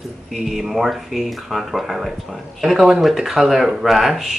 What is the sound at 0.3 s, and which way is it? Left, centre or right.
Speech, centre.